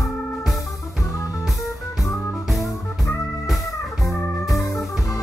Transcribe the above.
(no speech)